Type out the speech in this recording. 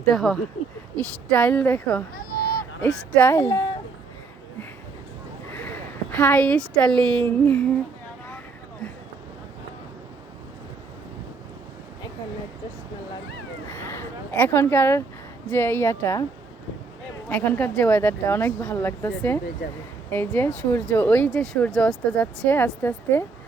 দেখো স্টাইল, দেখো style, high styling. এখনকার যে ইয়াটা, এখনকার যে ওয়েদারটা অনেক ভালো লাগতেছে। এই যে সূর্য, ওই যে সূর্য অস্ত যাচ্ছে আস্তে আস্তে।